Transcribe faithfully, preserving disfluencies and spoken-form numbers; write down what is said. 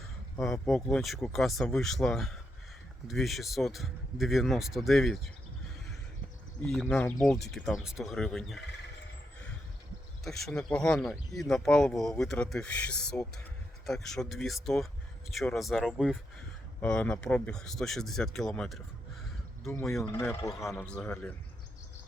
А, По уклончику каса вийшла дві тисячі шістсот дев'яносто дев'ять. І на болтики там сто гривень. Так що непогано. І на паливо витратив шістсот. Так що дві тисячі сто вчора заробив а, на пробіг сто шістдесят кілометрів. Думаю, непогано взагалі.